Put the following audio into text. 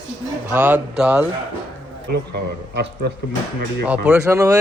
ভাত ডাল। ভালো খাবার, আস্তে আস্তে মুখ নাড়িয়ে। অপারেশন হয়ে।